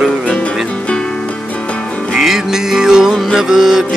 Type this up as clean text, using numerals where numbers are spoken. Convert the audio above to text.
And wind. Believe me, you'll never.